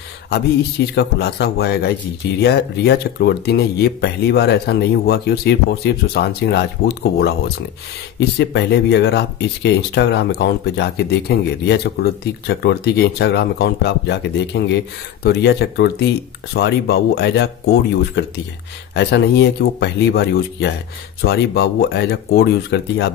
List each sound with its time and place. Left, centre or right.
0.9 s speech: left